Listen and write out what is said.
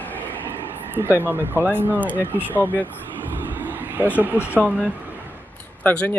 Tutaj mamy kolejny jakiś obiekt, też opuszczony. Także nie.